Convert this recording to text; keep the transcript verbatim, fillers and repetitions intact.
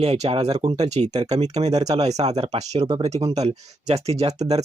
आहे चार हजार क्विंटलची. तर कमीत कमी दर चालू आहे सहा हजार पाचशे रुपये प्रति क्विंटल. जास्तीत जास्त दर.